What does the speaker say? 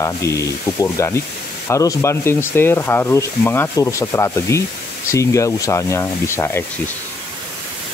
Di pupuk organik harus banting setir, harus mengatur strategi sehingga usahanya bisa eksis.